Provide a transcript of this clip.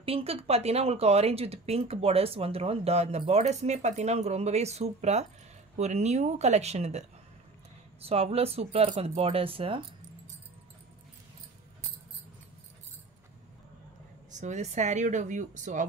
பிங்க்குக்கு பார்த்தீங்கன்னா உங்களுக்கு orange with pink borders வந்துடும். இந்த பார்டர்ஸுமே பார்த்தீங்கன்னா உங்களுக்கு ரொம்பவே சூப்பராக ஒரு நியூ கலெக்ஷன் இது. ஸோ அவ்வளோ சூப்பராக இருக்கும் அந்த பார்டர்ஸு. ஸோ இது சாரியோட வியூ. ஸோ.